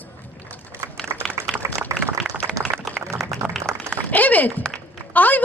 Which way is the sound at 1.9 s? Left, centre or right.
Right.